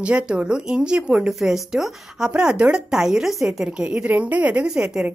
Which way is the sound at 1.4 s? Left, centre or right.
Centre.